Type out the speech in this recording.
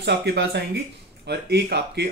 आपके पास आएंगी और एक आपके।